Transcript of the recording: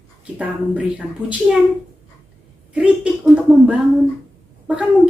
Kita memberikan pujian, kritik untuk membangun, bahkan mungkin.